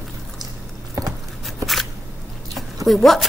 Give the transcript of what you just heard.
Wait, what?